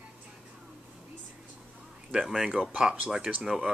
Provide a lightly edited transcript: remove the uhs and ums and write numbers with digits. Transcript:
That mango pops like it's no